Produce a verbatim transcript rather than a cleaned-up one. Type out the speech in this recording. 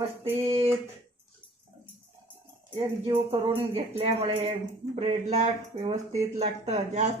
व्यवस्थित एकजीव करून घेतल्यामुळे ब्रेडला व्यवस्थित लागतं. जास्त.